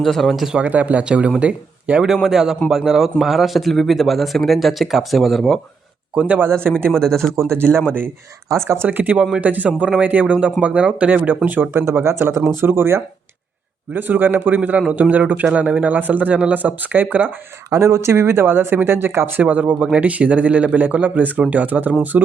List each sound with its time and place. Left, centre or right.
0.0 s speech: centre
0.5 s speech: right
2.2 s a man's voice: centre
6.1 s speech: right
6.4 s speech: right
7.0 s speech: centre
7.3 s a man's voice: right
8.9 s speech: right
11.7 s speech: right
17.7 s a man's voice: right
19.4 s speech: right